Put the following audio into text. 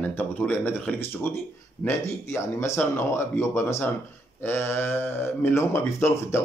انت بتقول النادي الخليجي السعودي نادي يعني مثلا هو بيبقى مثلا من اللي هم بيفضلوا في الدوري.